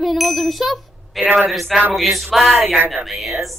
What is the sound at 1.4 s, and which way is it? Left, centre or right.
Speech, centre.